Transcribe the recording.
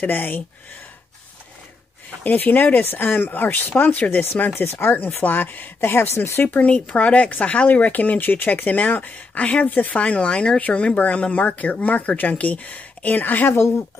Today. And if you notice, our sponsor this month is ArtinFly. They have some super neat products. I highly recommend you check them out. I have the fine liners. Remember, I'm a marker junkie. And I have a